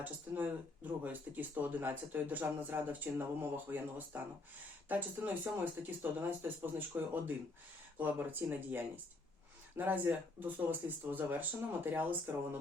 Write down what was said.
Частиною 2 статті 111 «Державна зрада, вчинена в умовах воєнного стану» та частиною 7 статті 111 з позначкою 1 «Колабораційна діяльність». Наразі досудове слідство завершено, матеріали скеровано.